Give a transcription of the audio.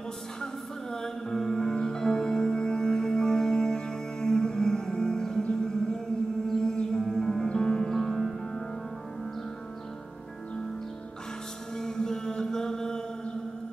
مصحفا. أحسن ذا.